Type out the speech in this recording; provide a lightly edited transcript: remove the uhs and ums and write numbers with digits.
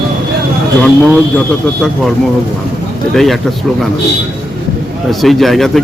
জন্ম হোক যথাযথ, কর্ম হোক ভালো, এটাই একটা স্লোগান আছে। তা সেই জায়গা থেকে।